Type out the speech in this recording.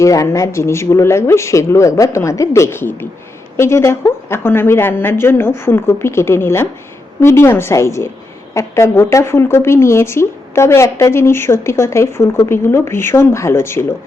রান্নার জিনিসগুলো লাগবে সেগুলো একবার তোমাদের দেখিয়ে দিই। এই যে দেখো, এখন আমি রান্নার জন্য ফুলকপি কেটে নিলাম মিডিয়াম সাইজের। একটা গোটা ফুলকপি নিয়েছি। তবে একটা জিনিস সত্যি কথাই, ফুলকপিগুলো ভীষণ ভালো ছিল।